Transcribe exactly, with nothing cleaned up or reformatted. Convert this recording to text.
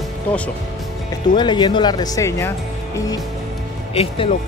Costoso. Estuve leyendo la reseña y este lo